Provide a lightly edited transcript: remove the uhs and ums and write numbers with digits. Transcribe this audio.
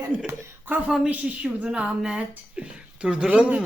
Kafamı şişirdin Ahmet. Durduralım mı?